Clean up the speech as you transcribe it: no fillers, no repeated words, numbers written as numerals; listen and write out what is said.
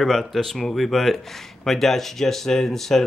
About this movie, but my dad suggested and said.